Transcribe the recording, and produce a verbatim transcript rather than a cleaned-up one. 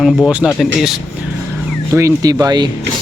Ang buhos natin is twenty by.